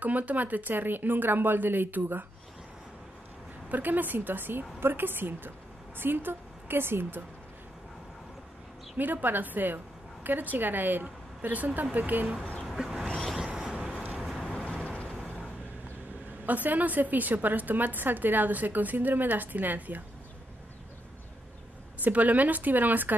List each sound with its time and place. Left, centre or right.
0.0 s a woman's voice: right
3.6 s a woman's voice: right
8.9 s a woman's voice: right
12.6 s a sound: centre
13.5 s a sound: right
14.1 s vehicle: centre
14.5 s vehicle: left
16.4 s a woman's voice: right
22.0 s a woman's voice: right